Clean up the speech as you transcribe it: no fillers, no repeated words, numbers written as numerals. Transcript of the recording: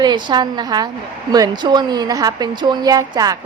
นะคะ เหมือนช่วงนี้นะคะ เป็นช่วงแยกจาก